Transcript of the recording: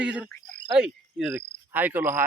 इधर, ऐ, इधर देख, हाय करो, हाय।